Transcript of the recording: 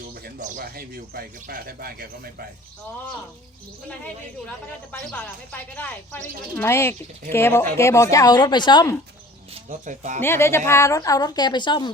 เห็นบอกว่าให้วิวไปกับป้าที่บ้านแกก็ไม่ไป อ๋อไม่เป็นไรให้วิวอยู่แล้วป้าจะไปหรือเปล่าล่ะไม่ไปก็ได้ค่อยไม่มีปัญหา ไม่แกบอกจะเอารถไปซ่อม รถไฟฟ้า เนี่ยเดี๋ยวจะพารถเอารถแกไปซ่อม